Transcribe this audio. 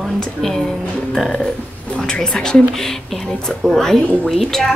In the lingerie section, and it's lightweight.